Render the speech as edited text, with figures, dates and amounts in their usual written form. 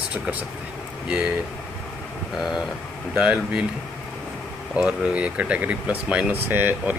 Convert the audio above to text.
कर सकते हैं। ये डायल व्हील है और ये category plus minus है और।